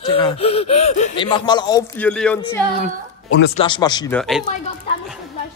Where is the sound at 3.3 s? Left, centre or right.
Left.